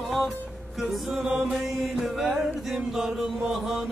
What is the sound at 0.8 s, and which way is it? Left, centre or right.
Chant, centre.